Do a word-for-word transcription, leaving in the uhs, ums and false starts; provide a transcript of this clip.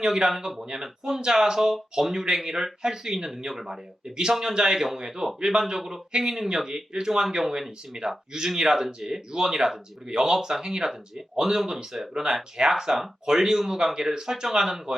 능력이라는 건 뭐냐면 혼자서 법률행위를 할 수 있는 능력을 말해요. 미성년자의 경우에도 일반적으로 행위 능력이 일정한 경우에는 있습니다. 유증이라든지 유언이라든지 그리고 영업상 행위라든지 어느 정도는 있어요. 그러나 계약상 권리 의무 관계를 설정하는 거에.